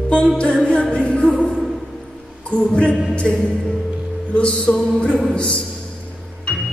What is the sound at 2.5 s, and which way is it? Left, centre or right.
Music, left.